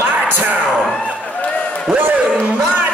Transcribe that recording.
My town. We're in my